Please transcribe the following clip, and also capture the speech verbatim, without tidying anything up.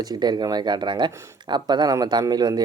யோசிச்சுக்கிட்டே இருக்கிற மாதிரி காட்டுறாங்க. அப்போ தான் நம்ம தமிழ் வந்து.